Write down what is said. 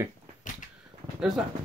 There's that.